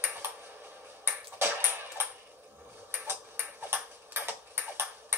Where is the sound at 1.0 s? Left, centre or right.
Right.